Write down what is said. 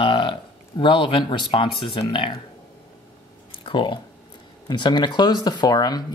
relevant responses in there. Cool. And so I'm going to close the forum.